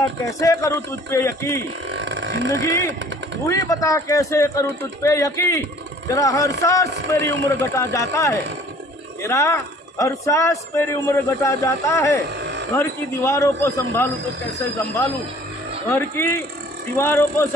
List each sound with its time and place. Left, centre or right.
0.2 s a man's voice: centre
2.0 s speech: right
2.6 s a man's voice: centre
15.9 s a man's voice: centre